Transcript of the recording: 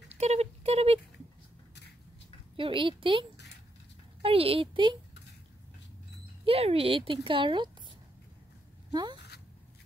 Karabit, karabit. You're eating? Are you eating? Yeah, are you eating carrots? Huh?